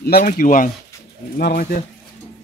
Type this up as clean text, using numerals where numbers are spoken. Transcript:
Narwk kiruang. Narwk te.